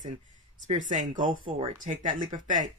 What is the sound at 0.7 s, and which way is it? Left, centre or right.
Speech, right.